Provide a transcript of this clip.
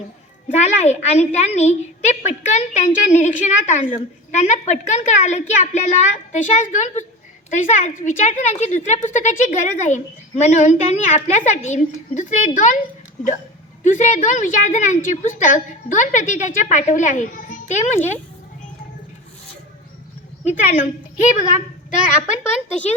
झालं आहे आणि त्यांनी ते पटकन त्यांच्या निरीक्षणात आणलं. त्यांना पटकन कळालं की आपल्याला तशाच विचारधनांची दुसऱ्या पुस्तकाची गरज आहे. म्हणून त्यांनी आपल्यासाठी दुसरे दोन विचारधनांचे पुस्तक दोन प्रती त्याच्या पाठवले आहेत. ते म्हणजे मित्रांनो, हे बघा. तर आपण पण तसेच.